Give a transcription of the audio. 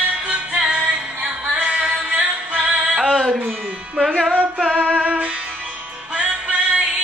Aduh, mengapa?